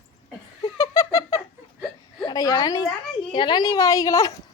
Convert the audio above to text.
அட இளநீ இளநீ வாய்களா.